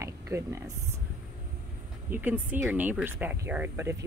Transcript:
My goodness. You can see your neighbor's backyard, but if you